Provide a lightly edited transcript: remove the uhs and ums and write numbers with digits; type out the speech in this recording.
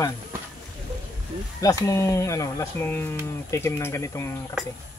Last mong tikim ng ganitong kape.